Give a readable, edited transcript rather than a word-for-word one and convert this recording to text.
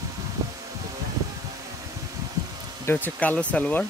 এটা হচ্ছে কালো সালোয়ার।